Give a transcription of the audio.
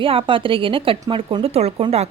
ಆ ಪಾತ್ರೆಗೇನೆ ಕಟ್ ಮಾಡಿಕೊಂಡು ತೊಳ್ಕೊಂಡು.